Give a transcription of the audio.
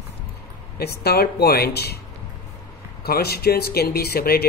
Next, third point, constituents can be separated.